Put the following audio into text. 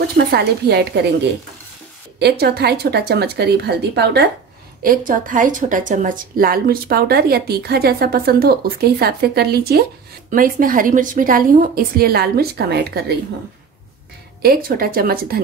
कुछ मसाले भी ऐड करेंगे। 1/4 छोटा चम्मच करीब हल्दी पाउडर, 1/4 छोटा चम्मच लाल मिर्च पाउडर, या तीखा जैसा पसंद हो उसके हिसाब से कर लीजिए। मैं इसमें हरी मिर्च भी डाली हूँ इसलिए लाल मिर्च कम ऐड कर रही हूँ। 1 छोटा चम्मच धनिया।